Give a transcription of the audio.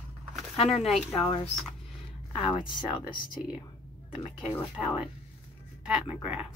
$108. I would sell this to you. The Mikayla palette, Pat McGrath.